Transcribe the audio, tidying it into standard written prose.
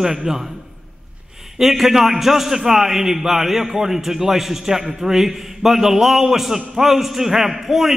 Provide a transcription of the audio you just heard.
Had done. It could not justify anybody, according to Galatians chapter 3, but the law was supposed to have pointed